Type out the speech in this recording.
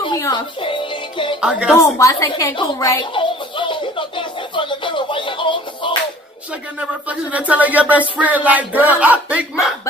Me off. I got Boom, I said Cancun, right? Checking the reflection and telling your best friend like, girl, I think my.